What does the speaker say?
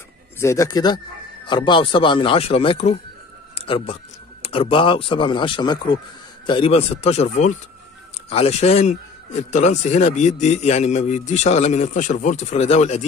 زي ده كده 4.7 مايكرو، 4.7 مايكرو تقريبا 16 فولت، علشان الترانس هنا بيدي يعني ما بيديش أغلى من 12 فولت في الرداوي القديم.